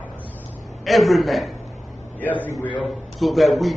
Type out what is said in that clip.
Every man. Yes, he will. So that we